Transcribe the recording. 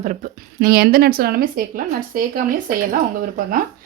பருப்பு. நீங்கள் எந்த நட்ஸ் வேணாலுமே சேர்க்கலாம், நட்ஸ் சேர்க்காமலேயும் செய்யலாம், உங்கள் விருப்பம் தான்.